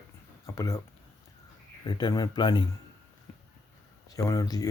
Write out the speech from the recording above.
आपलं retirement planning, सेवानिवृत्ती.